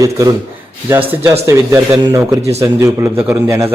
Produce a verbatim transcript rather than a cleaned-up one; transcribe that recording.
करून जास्तीत जास्त विद्यार्थ्यांना नोकरीची संधी उपलब्ध करून देण्याचा.